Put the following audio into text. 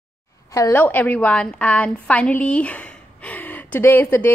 Hello everyone, and finally today is the day.